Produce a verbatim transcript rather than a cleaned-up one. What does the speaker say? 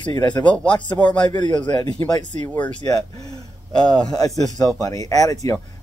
Seen. I said, well, watch some more of my videos then. You might see worse yet. Uh, it's just so funny. And it's, you know,